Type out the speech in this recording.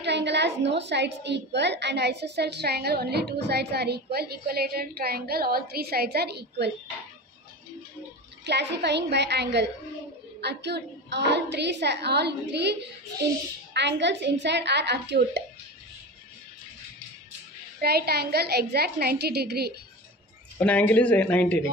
Triangle has no sides equal, and isosceles triangle only two sides are equal. Equilateral triangle, all three sides are equal. Classifying by angle. Acute, all three angles inside are acute. Right angle exact 90 degree. One angle is 90 degree.